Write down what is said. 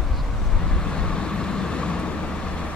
(no speech)